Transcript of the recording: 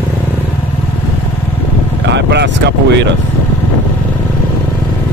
Vai para as capoeiras.